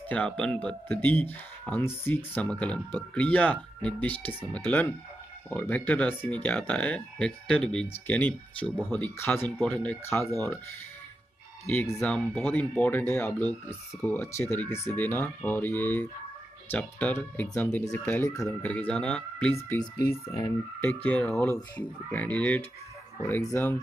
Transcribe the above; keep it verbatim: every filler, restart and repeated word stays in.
स्थापन पद्धति, आंशिक समाकलन प्रक्रिया, निर्दिष्ट समाकलन। और वेक्टर राशि में क्या आता है, वेक्टर बीजगणित, जो बहुत ही खास इंपॉर्टेंट है, खास और ये एग्ज़ाम बहुत ही इंपॉर्टेंट है, आप लोग इसको अच्छे तरीके से देना और ये चैप्टर एग्ज़ाम देने से पहले ख़त्म करके जाना। Please please please and take care all of you candidate for exam.